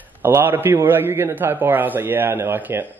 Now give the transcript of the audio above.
A lot of people were like, you're getting a Type R. I was like, yeah, I know, I can't.